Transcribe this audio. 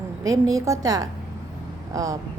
เล่มนี้ก็จะ